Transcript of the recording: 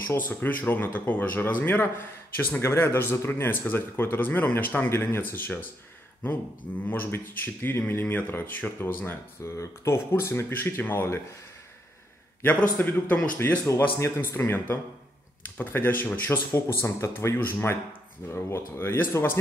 Нашелся ключ ровно такого же размера. Честно говоря, я даже затрудняюсь сказать, какой это размер. У меня штангеля нет сейчас. Ну, может быть, 4 миллиметра, черт его знает. Кто в курсе, напишите, мало ли. Я просто веду к тому, что если у вас нет инструмента подходящего, что с фокусом-то, твою ж мать, вот. Если у вас нет